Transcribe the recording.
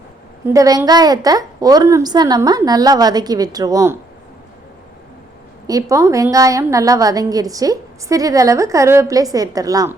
இந்த வெங்காயத்தை ஒரு நிமிஷம் நம்ம நல்லா வதக்கி விட்டுருவோம். இப்போ வெங்காயம் நல்லா வதங்கிருச்சு. சிறிதளவு கருவேப்பிலை சேர்த்துடலாம்.